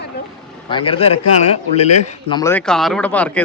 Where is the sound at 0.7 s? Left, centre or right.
Centre.